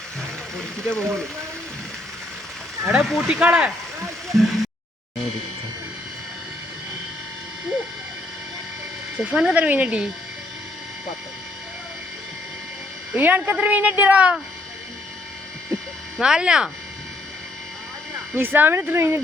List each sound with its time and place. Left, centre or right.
0.5 s a sound: centre
2.8 s speech: centre
3.2 s speech: centre
4.3 s speech: centre
9.3 s speech: centre
9.6 s speech: right
13.1 s speech: right
16.2 s speech: centre
18.3 s speech: right